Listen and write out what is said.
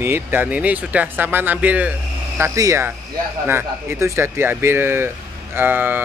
Dan ini sudah saman ambil tadi ya. Ya, nah, itu sudah diambil.